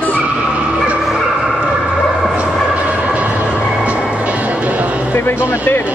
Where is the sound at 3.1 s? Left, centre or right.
Right.